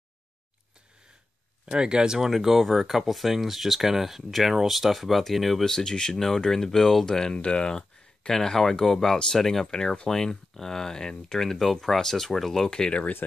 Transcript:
Alright guys, I wanted to go over a couple things, just kind of general stuff about the Anubis that you should know during the build, and kind of how I go about setting up an airplane, and during the build process where to locate everything.